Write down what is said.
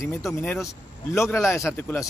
Yacimientos Mineros logra la desarticulación.